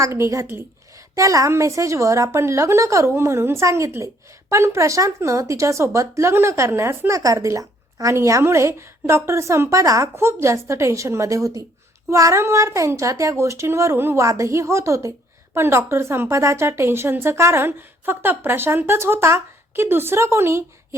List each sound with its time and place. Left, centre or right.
0.0 s a woman's voice: right
7.1 s a woman's voice: right
10.2 s a woman's voice: right
20.1 s a woman's voice: right